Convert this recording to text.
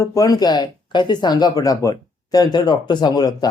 पण काय काय ते सांगा पटापट. त्यानंतर डॉक्टर सांगू लागतात.